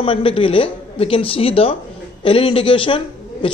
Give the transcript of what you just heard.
Magnetic relay, we can see the LED indication which